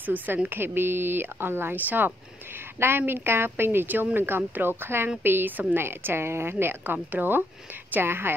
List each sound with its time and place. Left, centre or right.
0.0 s speech: right